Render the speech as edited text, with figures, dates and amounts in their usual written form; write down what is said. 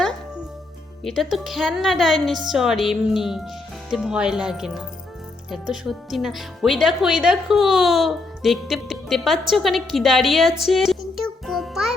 এটা তো খেলনা ডাইনোসর, এমনি এতে ভয় লাগে না, এটা তো সত্যি না। ওই দেখো, ওই দেখো, দেখতে দেখতে পাচ্ছ ওখানে কি দাঁড়িয়ে আছে? কিন্তু গোপাল।